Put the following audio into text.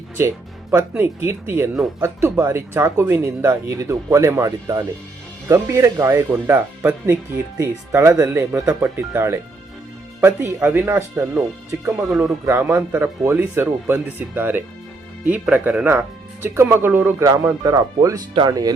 ಇಚ್ಛೆ ಪತ್ನಿ ಕೀರ್ತಿಯನ್ನು 10 ಬಾರಿ ಚಾಕುವಿನಿಂದ ಇರಿದು ಕೊಲೆ ಮಾಡಿದ್ದಾನೆ. ಗಂಭೀರ ಗಾಯಗೊಂಡ ಪತ್ನಿ ಕೀರ್ತಿ ಸ್ಥಳದಲ್ಲೇ ಮೃತಪಟ್ಟಿದ್ದಾಳೆ. ಪತಿ ಅವಿನಾಶ್ನನ್ನು ಚಿಕ್ಕಮಗಳೂರು ಗ್ರಾಮಾಂತರ ಪೊಲೀಸರು ಬಂಧಿಸಿದ್ದಾರೆ. ಈ ಪ್ರಕರಣ ಚಿಕ್ಕಮಗಳೂರು ಗ್ರಾಮಾಂತರ ಪೊಲೀಸ್ ಠಾಣೆಯಲ್ಲಿ.